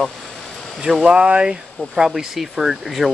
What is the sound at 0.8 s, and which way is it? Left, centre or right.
Speech, centre.